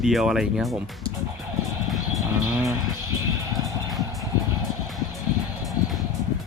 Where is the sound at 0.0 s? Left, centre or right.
Centre.